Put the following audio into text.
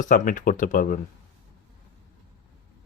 Submit করতে পারবেন।